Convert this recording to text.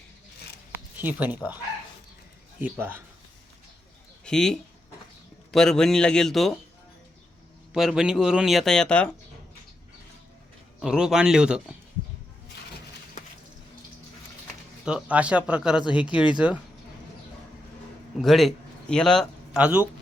ही फणी पहा, ही पहा, ही परभणीला गेलतो, परभणीवरून येता येता रोप आणले होतं. तर अशा प्रकारचं हे केळीचं घडे, याला अजून.